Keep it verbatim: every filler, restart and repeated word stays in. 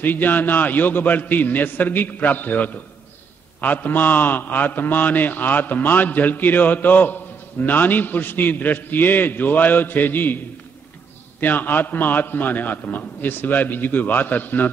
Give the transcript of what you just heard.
ત્રીજાના યોગ બળથી નૈસર્ગિક પ્રાપ્ત થયો હતો. આત્મા આત્માને આત્મા જ ઝલકી રહ્યો હતો. જ્ઞાની પુરુષની દ્રષ્ટિએ જોવાયો છે જી. ત્યાં આત્મા આત્મા ને આત્મા, એ સિવાય બીજી કોઈ વાત જ ન.